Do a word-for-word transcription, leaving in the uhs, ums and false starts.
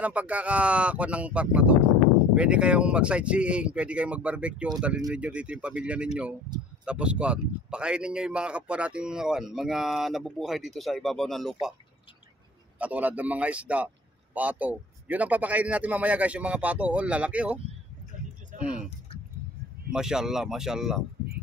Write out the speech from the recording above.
Ng pagkakakuan ng park na to. Pwede kayong mag-sightseeing, pwede kayong mag-barbecue, dalhin niyo dito yung pamilya ninyo. Tapos kuan, pakainin niyo yung mga kapwa nating mga kuan, mga nabubuhay dito sa ibabaw ng lupa. Katulad ng mga isda, pato. Yun ang papakainin natin mamaya guys, yung mga pato. Oh, lalaki oh. Mm. Mashallah, mashallah.